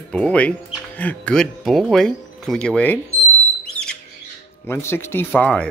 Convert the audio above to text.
Boy. Good boy. Can we get weighed? 165.